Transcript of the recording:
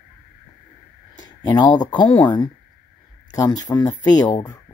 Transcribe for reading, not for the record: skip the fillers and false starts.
And all the corn comes from the field.